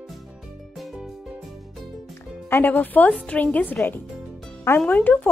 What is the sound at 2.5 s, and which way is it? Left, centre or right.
A woman's voice, left.